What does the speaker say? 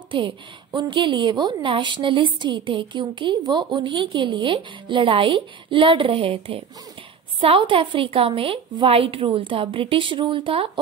थे उनके लिए वो नेशनलिस्ट ही थे, क्योंकि वो उन्हीं के लिए लड़ाई लड़ रहे थे। साउथ अफ्रीका में वाइट रूल था, ब्रिटिश रूल था।